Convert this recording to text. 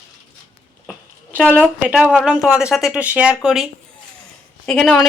চলো, এটাও ভাবলাম তোমাদের সাথে একটু শেয়ার করি। এখানে অনেক।